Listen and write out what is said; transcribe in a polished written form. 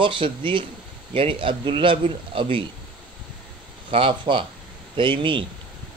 सिद्दीक यानी अब्दुल्ला बिन अबी ख़ाफ़ा तैमी।